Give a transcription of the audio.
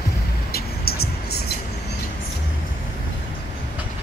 (no speech)